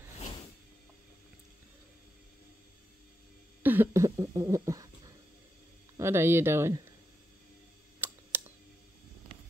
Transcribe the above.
What are you doing?